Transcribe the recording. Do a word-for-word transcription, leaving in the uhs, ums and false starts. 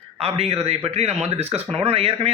அப்படிங்கிறதை பற்றி நம்ம வந்து டிஸ்கஸ் பண்ண போகிறோம். நான் ஏற்கனவே.